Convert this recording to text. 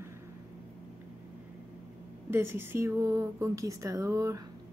Decisivo, conquistador.